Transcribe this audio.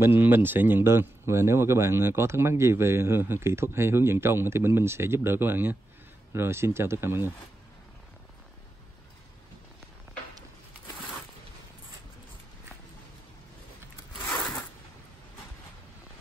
Bên mình sẽ nhận đơn, và nếu mà các bạn có thắc mắc gì về kỹ thuật hay hướng dẫn trồng thì bên mình sẽ giúp đỡ các bạn nhé. Rồi xin chào tất cả mọi người.